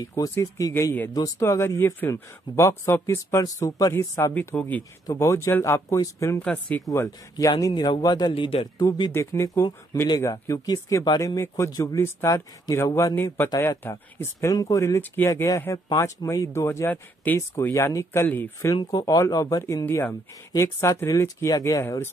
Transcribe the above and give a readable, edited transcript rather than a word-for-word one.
कोशिश की गई है। दोस्तों, अगर ये film box office पर सुपर हिट साबित होगी तो बहुत जल्द आपको इस फिल्म का सीक्वल यानी निरहुआ the leader 2 भी देखने को मिलेगा, क्योंकि इसके बारे में खुद जुबली स्टार निरहुआ ने बताया था। इस फिल्म को रिलीज किया गया है 5 मई 2023 को, यानी कल ही। फिल्म को ऑल ओवर इंडिया में एक साथ रिलीज किया गया है और इस